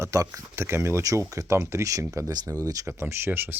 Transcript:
А так, таке мілочовки, там тріщинка десь невеличка, там ще щось.